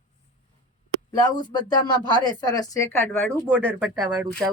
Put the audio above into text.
Blouse બધામાં ભારે સરસ જેકાર્ડ વાળું, બોર્ડર પટ્ટાવાળું.